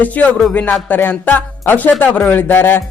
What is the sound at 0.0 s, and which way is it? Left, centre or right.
Speech, centre.